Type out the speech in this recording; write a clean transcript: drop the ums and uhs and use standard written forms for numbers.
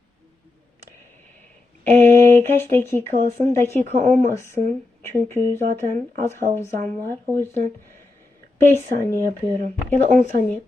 Kaç dakika olsun? Dakika olmasın. Çünkü zaten az hafızam var. O yüzden 5 saniye yapıyorum. Ya da 10 saniye.